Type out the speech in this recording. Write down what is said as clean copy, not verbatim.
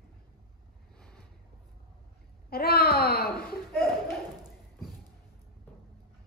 Wrong.